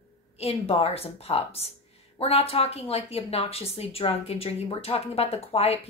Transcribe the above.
in bars and pubs. We're not talking like the obnoxiously drunk and drinking. We're talking about the quiet